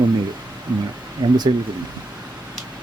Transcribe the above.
ഒന്ന് ഇത് ഇങ്ങനെ രണ്ട് സൈഡിൽ കുടിക്കും.